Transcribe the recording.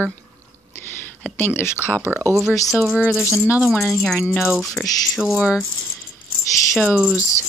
I think there's copper over silver. There's another one in here I know for sure shows.